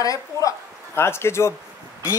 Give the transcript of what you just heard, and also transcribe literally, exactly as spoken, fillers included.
है पूरा। आज के जो।